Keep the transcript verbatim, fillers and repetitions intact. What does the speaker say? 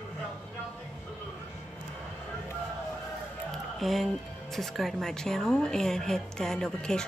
And subscribe to my channel and hit that notification.